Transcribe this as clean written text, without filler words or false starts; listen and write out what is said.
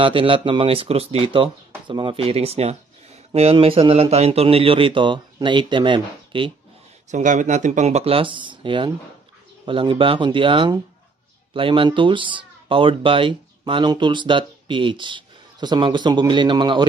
Natin lahat ng mga screws dito sa mga fairings niya. Ngayon, may isa na lang tayong tornilyo rito na 8 mm. Okay? So, ang gamit natin pang baklas, ayan. Walang iba kundi ang Plyman Tools powered by manongtools.ph. So, sa mga gustong bumili ng mga